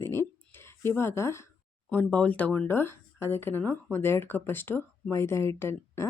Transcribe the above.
ಇವಾಗ ಒಂದು ಬೌಲ್ ತೊಗೊಂಡು ಅದಕ್ಕೆ ನಾನು ಒಂದು 2 ಕಪ್ಪಷ್ಟು ಮೈದಾ ಹಿಟ್ಟನ್ನು.